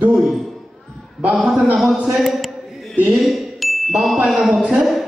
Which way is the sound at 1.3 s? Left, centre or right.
Centre.